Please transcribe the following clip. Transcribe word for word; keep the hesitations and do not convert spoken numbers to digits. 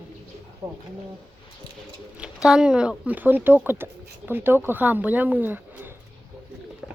บอกให้เมื่อ ท่านฝนตกก็ฝนตกก็ข้ามบ่ได้มือ